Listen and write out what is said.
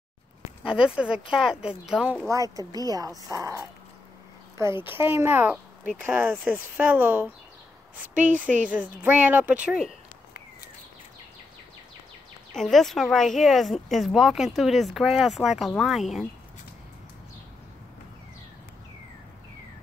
Now this is a cat that don't like to be outside, but he came out because his fellow species is ran up a tree. And this one right here is walking through this grass like a lion.